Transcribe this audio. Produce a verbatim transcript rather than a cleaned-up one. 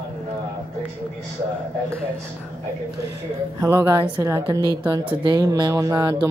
Uh, tracing these uh, elements, I can confirm. Hello guys, Ilagan dito, and today meron na.